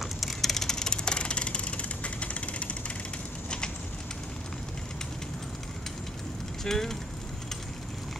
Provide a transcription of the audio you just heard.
Two.